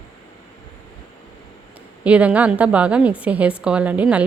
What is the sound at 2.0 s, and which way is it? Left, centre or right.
A woman's voice, centre.